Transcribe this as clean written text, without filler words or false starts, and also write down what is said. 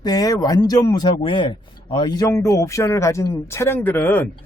완전 무사고에 이 정도 옵션을 가진 차량들은